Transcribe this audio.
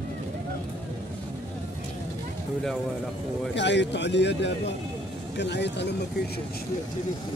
ولا قوة. كيعيطوا عليا دابا، كنعيط على ما كاينش التليفون.